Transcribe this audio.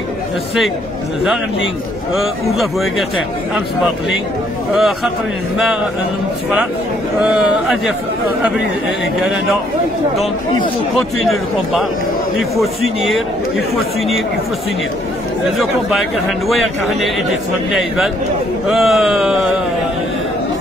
C'est ذاغني وضافو كاتا أمس باطلين خاطر ما نتفرق أديف أبريد كالانا. Donc il faut continuer le combat, il faut s'unir, il faut s'unir, il faut s'unir. Le combat كان ويا كان يدي العباد.